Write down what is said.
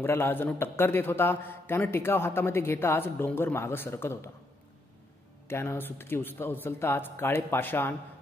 डोंगराला जणू टक्कर देत होता. त्यानं टिकाव हातामध्ये घेताच डोंगर मागं सरकत होता. त्यानं सुतकी उचलताच काळे पाषाण.